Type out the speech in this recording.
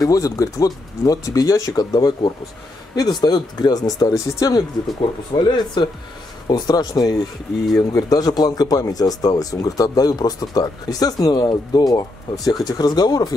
Привозят, говорит, вот тебе ящик, отдавай корпус. И достает грязный старый системник, где-то корпус валяется. Он страшный, и он говорит, даже планка памяти осталась. Он говорит, отдаю просто так. Естественно, до всех этих разговоров